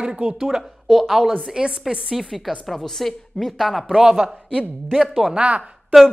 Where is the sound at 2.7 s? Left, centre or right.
Centre.